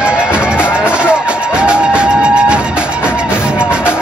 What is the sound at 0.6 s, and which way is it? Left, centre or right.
Music, left.